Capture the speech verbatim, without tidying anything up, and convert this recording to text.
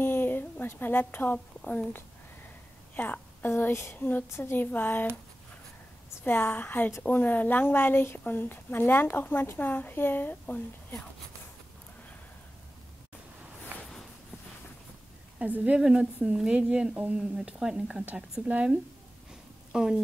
Manchmal Laptop und ja, also ich nutze die, weil es wäre halt ohne langweilig und man lernt auch manchmal viel und ja. Also wir benutzen Medien, um mit Freunden in Kontakt zu bleiben. Und